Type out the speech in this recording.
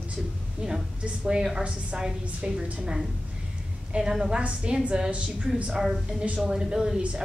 To, display our society's favor to men. And on the last stanza, she proves our initial inability to